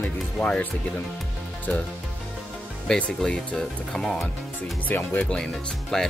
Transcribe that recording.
These wires to get them to basically to come on. So you can see I'm wiggling, it's flashing.